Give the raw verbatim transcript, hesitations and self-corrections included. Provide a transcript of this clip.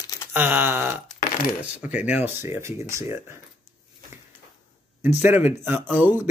Uh, look at this. Okay, now see if you can see it. Instead of an uh, O,